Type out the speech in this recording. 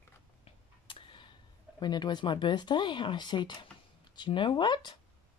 When it was my birthday, I said, do you know what?